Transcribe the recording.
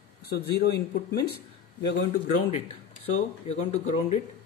So 0 input means we are going to ground it. So we are going to ground it.